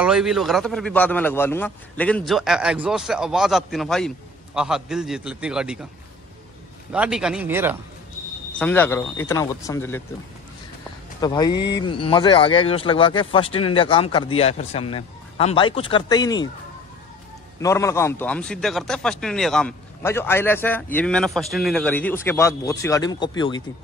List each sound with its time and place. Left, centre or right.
0.0 s a man's voice: centre
6.9 s a man's voice: centre
8.5 s speech: centre
11.1 s speech: centre
17.6 s a man's voice: centre